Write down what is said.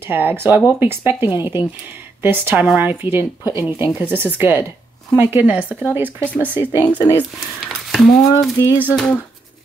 Tag. So I won't be expecting anything this time around if you didn't put anything, because this is good. Oh my goodness, look at all these Christmassy things and these more of these little.